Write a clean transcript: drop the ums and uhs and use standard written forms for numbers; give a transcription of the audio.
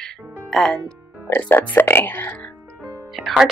And what does that say? Hard